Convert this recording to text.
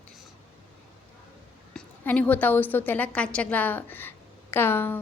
आणि होता होतो त्याला काचच्या.